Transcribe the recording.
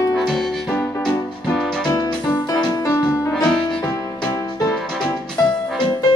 (no speech)